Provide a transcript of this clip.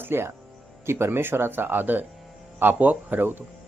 असल्या की परमेश्वराचा आदर आपोआप हरवतो.